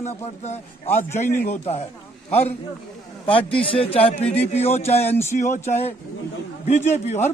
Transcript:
पड़ता है। आज ज्वाइनिंग होता है हर पार्टी से, चाहे पीडीपी हो, चाहे एनसी हो, चाहे बीजेपी हो, हर।